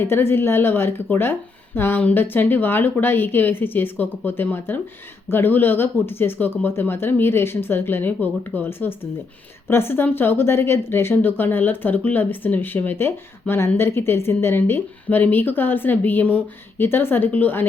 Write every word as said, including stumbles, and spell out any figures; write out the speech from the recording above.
ఇతర జిల్లాల వారికి కూడా ఉండొచ్చండి. వాళ్ళు కూడా ఈకేవైసీ చేసుకోకపోతే మాత్రం, గడువులోగా పూర్తి చేసుకోకపోతే మాత్రం మీ రేషన్ సరుకులు అనేవి పోగొట్టుకోవాల్సి వస్తుంది. ప్రస్తుతం చౌక ధరకే రేషన్ దుకాణాల్లో సరుకులు లభిస్తున్న విషయం అయితే మనందరికీ తెలిసిందేనండి. మరి మీకు కావాల్సిన బియ్యము, ఇతర సరుకులు అనే.